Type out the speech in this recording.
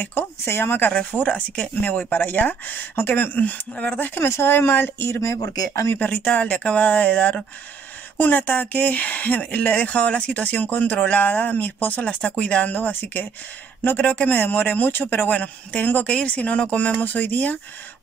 Se llama Carrefour, así que me voy para allá. Aunque la verdad es que me sabe mal irme porque a mi perrita le acaba de dar un ataque, le he dejado la situación controlada, mi esposo la está cuidando, así que no creo que me demore mucho, pero bueno, tengo que ir, si no, no comemos hoy día.